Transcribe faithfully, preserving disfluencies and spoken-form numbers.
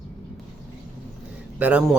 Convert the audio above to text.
แต่ละหมวด